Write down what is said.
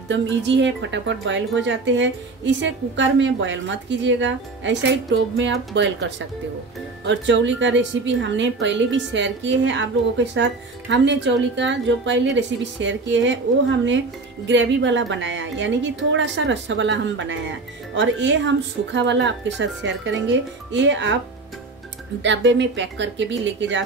एकदम इजी है, फटाफट बॉयल हो जाते हैं। इसे कुकर में बॉयल मत कीजिएगा, ऐसा ही टोप में आप बॉयल कर सकते हो। और चौली का रेसिपी हमने पहले भी शेयर किए हैं आप लोगों के साथ। हमने चौली का जो पहले रेसिपी शेयर किए हैं वो हमने ग्रेवी वाला बनाया, यानी कि थोड़ा सा रस्सा वाला हम बनाया है। और ये हम सूखा वाला आपके साथ शेयर करेंगे। ये आप डब्बे में पैक करके भी लेके जा।